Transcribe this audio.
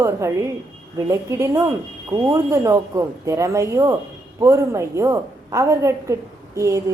விளக்கிடினும் கூர்ந்து நோக்கும் திறமையோ பொறுமையோ அவர்கட்கு ஏது?